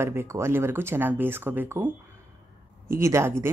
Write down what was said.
ಬರಬೇಕು, ಅಲ್ಲಿವರೆಗೂ ಚೆನ್ನಾಗಿ ಬೇಯಿಸ್ಕೋಬೇಕು. ಈಗ ಇದಾಗಿದೆ.